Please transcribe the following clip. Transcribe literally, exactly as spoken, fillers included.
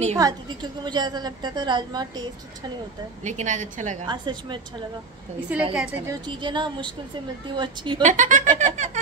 नहीं खाती थी क्योंकि मुझे ऐसा लगता था राजमा टेस्ट अच्छा नहीं होता है, लेकिन आज अच्छा लगा। आज सच में अच्छा लगा। इसीलिए तो आज अच्छा कहते हैं जो चीजें ना मुश्किल से मिलती है वो अच्छी होती है।